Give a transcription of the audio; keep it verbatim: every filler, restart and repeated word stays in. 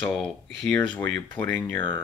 So here's where you put in your